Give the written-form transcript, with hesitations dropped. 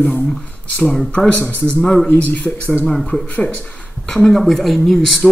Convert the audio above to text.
Long, slow process. There's no easy fix, there's no quick fix. Coming up with a new